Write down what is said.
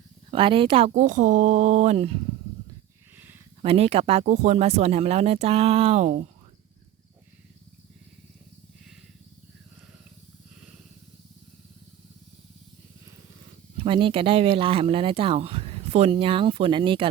หวัดดีเจ้ากู้คน วันนี้ก็ปากู้คนมาสวนแหมแล้วเน่อเจ้า วันนี้ก็ได้เวลาแหมแล้วนะเจ้า ฝนยัง ฝนอันนี้ก็